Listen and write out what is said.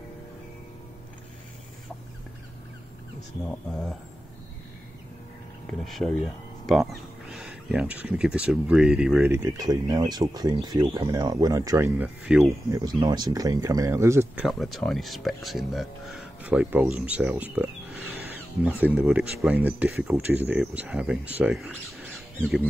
It's not going to show you, but yeah, I'm just going to give this a really, really good clean. Now it's all clean fuel coming out. When I drained the fuel, it was nice and clean coming out. There's a couple of tiny specks in the float bowls themselves, but nothing that would explain the difficulties that it was having. So I'm going to give them